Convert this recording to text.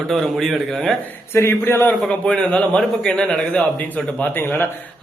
ஒரு முடிவு எடுக்கிறாங்க. சரி, இப்படியெல்லாம் ஒரு பக்கம் போயிட்டு இருந்தாலும் மறுபக்கம் என்ன நடக்குது அப்படின்னு சொல்லிட்டு பாத்தீங்கன்னா,